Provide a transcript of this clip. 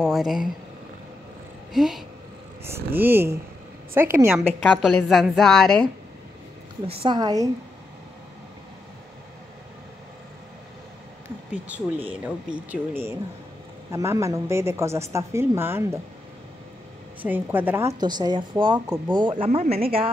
Amore. Sì. Sai che mi han beccato le zanzare? Lo sai? Picciolino, picciolino. La mamma non vede cosa sta filmando. Sei inquadrato, sei a fuoco, boh. La mamma è negata.